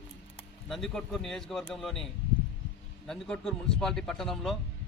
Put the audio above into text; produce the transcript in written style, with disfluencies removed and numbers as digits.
నందికొట్కూరు నియోజకవర్గంలోని నందికొట్కూరు మున్సిపాలిటీ పట్టణంలో